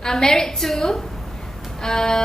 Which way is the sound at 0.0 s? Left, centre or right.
Centre.